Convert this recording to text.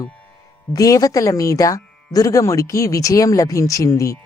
దేవతల మీద దుర్గముడికి విజయం లభించింది.